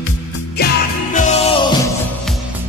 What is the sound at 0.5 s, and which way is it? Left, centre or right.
Music, left.